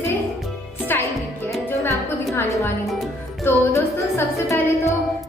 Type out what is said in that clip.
Style भी किया है जो मैं आपको दिखाने वाली हूँ। तो दोस्तों सबसे पहले तो